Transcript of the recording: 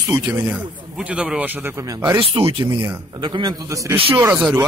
Арестуйте меня. Будьте добры, ваши документы. Арестуйте меня. Документ удостоверяющий. Еще раз говорю.